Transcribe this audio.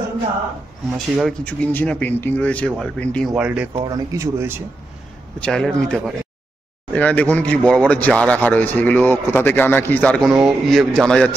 আমরা সেইভাবে কিছু কিনছি না, পেন্টিং রয়েছে, ওয়াল পেন্টিং, ওয়াল ডেকর, অনেক কিছু রয়েছে, তো চাইলে নিতে পারে। এখানে দেখুন কিছু বড় বড় জার রাখা রয়েছে, এগুলো কোথা থেকে আনা কি তার কোনো ইয়ে জানা যাচ্ছে।